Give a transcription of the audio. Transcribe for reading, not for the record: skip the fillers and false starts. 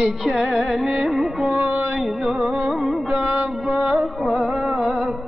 Dikenim koynumda vah vah.